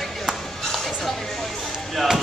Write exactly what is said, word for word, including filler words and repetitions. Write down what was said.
Yeah.